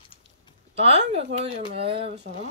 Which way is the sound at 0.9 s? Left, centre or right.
Right.